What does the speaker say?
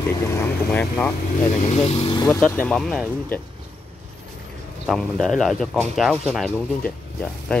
Chị cho ngắm cùng em nó. Đây là những cái vết tích em bấm này quý anh chị. Tòng mình để lại cho con cháu sau này luôn chú anh chị. Dạ, cây.